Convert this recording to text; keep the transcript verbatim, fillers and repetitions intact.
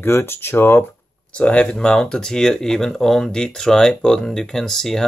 Good job. So I have it mounted here even on the tripod, and you can see how.